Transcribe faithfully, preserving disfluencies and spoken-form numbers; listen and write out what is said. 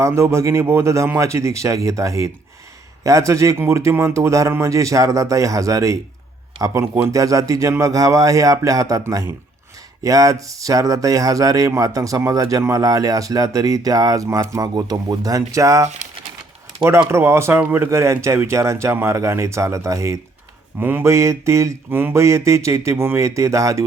बांधव भगिनी बौद्ध धम्माची दीक्षा घेत आहेत. याचंच एक मूर्तिमंत उदाहरण म्हणजे शारदाताई हजारे. आपण कोणत्या जातीत जन्म घ्यावा हे आपल्या हातात नाही. याच शारदाताई हजारे मातंग समाजात जन्माला आले असल्या तरी त्या आज महात्मा गौतम बुद्धांच्या व डॉक्टर बाबासाहेब आंबेडकर यांच्या विचारांच्या मार्गाने चालत आहेत. मुंबई येथील मुंबई येथे चैत्यभूमी येथे दहा दिवस.